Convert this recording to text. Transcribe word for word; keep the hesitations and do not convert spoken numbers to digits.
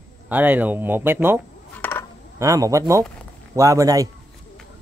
Ở đây là một mét mốt, một mét mốt qua bên đây.